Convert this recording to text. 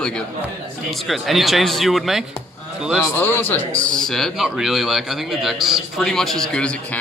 Really good. That's great. Any changes you would make to the list? Other than what I said, not really. Like, I think the deck's pretty much as good as it can.